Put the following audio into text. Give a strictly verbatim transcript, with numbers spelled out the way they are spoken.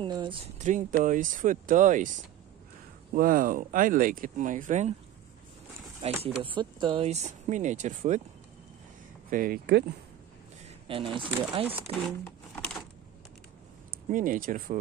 Donuts, drink toys, food toys. Wow, I like it, my friend. I see the food toys, miniature food. Very good. And I see the ice cream, miniature food.